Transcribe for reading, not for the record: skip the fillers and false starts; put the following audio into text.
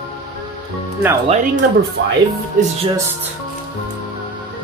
Now, lighting number 5 is just